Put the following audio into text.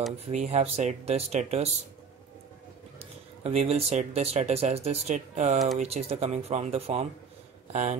We have set the status. We will set the status as the state which is the coming from the form, and